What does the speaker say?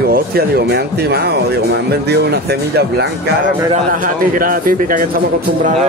Digo, hostia, digo, me han timado, digo, me han vendido una semilla blanca. Claro, no era la Tigre típica que estamos acostumbrados.